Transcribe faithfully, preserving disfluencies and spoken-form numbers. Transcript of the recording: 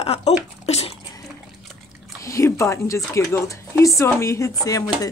Uh, oh, he Barton just giggled. He saw me hit Sam with it.